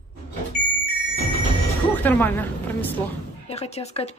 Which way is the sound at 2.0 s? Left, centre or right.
Centre.